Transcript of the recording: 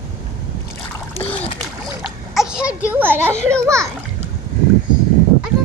I can't do it. I don't know why.